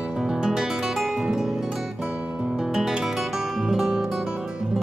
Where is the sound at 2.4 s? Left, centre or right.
Centre.